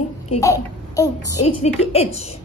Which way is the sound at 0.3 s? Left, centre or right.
Centre.